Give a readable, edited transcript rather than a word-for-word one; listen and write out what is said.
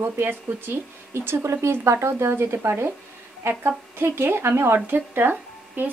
পেঁয়াজ কুচি, ইচ্ছে করলে পেঁয়াজ বাটাও দেওয়া যেতে পারে। 1 কাপ থেকে আমি অর্ধেকটা পেঁয়াজ।